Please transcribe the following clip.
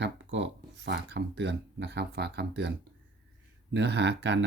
ครับก็ฝากคำเตือนนะครับ ฝากคำเตือน เนื้อหาการ